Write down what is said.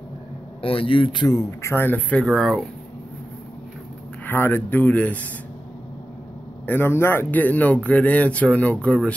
On YouTube trying to figure out how to do this, and I'm not getting no good answer or no good